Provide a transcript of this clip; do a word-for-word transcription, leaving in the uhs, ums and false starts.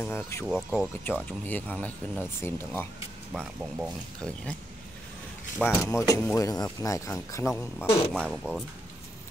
Q R code កញ្ចក់ចំហៀងខាងនេះគឺនៅស៊ីនទាំងអស់បាទបងបងនេះឃើញទេបាទមកជាមួយនឹងផ្នែកខាងក្នុងបាទពុកម៉ែបងប្អូន។